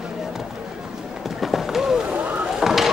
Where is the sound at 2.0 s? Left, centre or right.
Right.